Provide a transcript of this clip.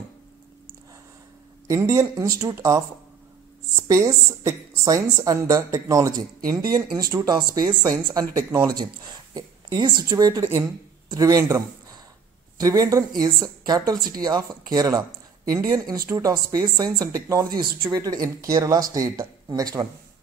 Indian Institute of Space Science and Technology. Indian Institute of Space Science and Technology is situated in Trivandrum. Trivandrum is capital city of Kerala. Indian Institute of Space Science and Technology is situated in Kerala state. Next one.